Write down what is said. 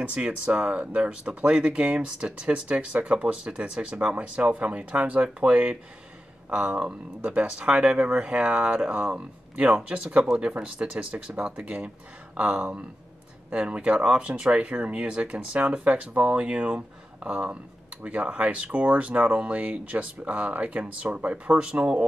Can see it's there's the play the game, statistics, a couple of statistics about myself, how many times I've played, the best height I've ever had, you know, just a couple of different statistics about the game. Then we got options right here, music and sound effects volume. We got high scores, not only just I can sort by personal.